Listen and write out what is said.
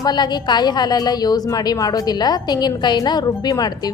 ನಾರ್ಮಲಾಗಿ ಕಾಯಿ ಹಾಲೆಲ್ಲ ಯೂಸ್ ಮಾಡಿ ಮಾಡೋದಿಲ್ಲ, ತೆಂಗಿನಕಾಯಿನ ರುಬ್ಬಿ ಮಾಡ್ತೀವಿ.